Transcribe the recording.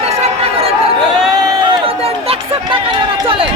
দেশের নাগরিকদেরকে। আমাদের ট্যাক্সের টাকায় ওরা চলে।